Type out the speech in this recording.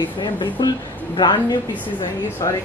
देख रहे हैं, बिल्कुल brand new pieces हैं ये सारे।